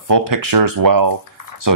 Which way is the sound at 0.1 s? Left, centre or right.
Right.